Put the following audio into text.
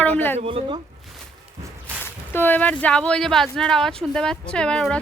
গরম লাগছে। তো এবার যাবো, ওই যে বাজনার আওয়াজ শুনতে পাচ্ছ, এবার ওরা।